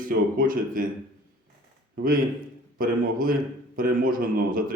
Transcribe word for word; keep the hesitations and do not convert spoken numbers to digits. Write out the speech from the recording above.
Цього хочете. Ви перемогли переможеного за.